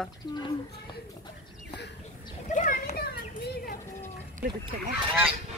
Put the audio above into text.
দিচ্ছে না।